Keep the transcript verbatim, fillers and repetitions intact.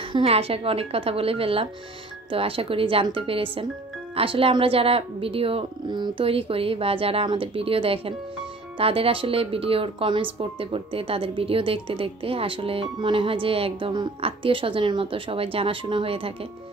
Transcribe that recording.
আশা করি অনেক কথা বলে ফেললাম, তো আশা করি জানতে পেরেছেন। আসলে আমরা যারা ভিডিও তৈরি করি বা যারা আমাদের ভিডিও দেখেন, তাদের আসলে ভিডিওর কমেন্টস পড়তে পড়তে, তাদের ভিডিও দেখতে দেখতে আসলে মনে হয় যে একদম আত্মীয় স্বজনের মতো সবাই জানাশোনা হয়ে থাকে।